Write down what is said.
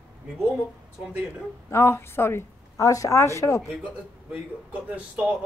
Me warm up. That's what I'm doing now. Oh, sorry. I'll shut up. We've got the start.